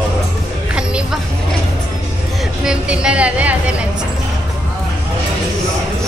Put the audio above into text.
అన్నీ బాగున్నాయి. మేము తిన్నది అదే, అదే నచ్చింది.